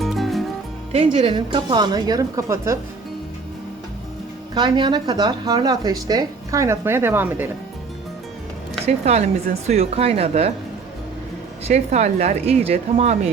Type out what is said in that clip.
Tencerenin kapağını yarım kapatıp kaynayana kadar harlı ateşte kaynatmaya devam edelim. Şeftalimizin suyu kaynadı. Şeftaliler iyice tamamıyla